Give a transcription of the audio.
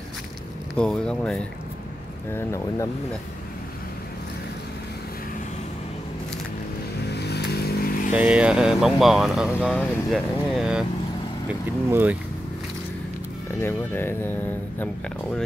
Vô cái góc này nổi nấm đây. Cây móng bò nó có hình dáng đường kính 10, anh em có thể tham khảo.